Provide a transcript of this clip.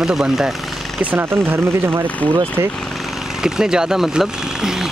तो बनता है कि सनातन धर्म के जो हमारे पूर्वज थे कितने ज़्यादा मतलब।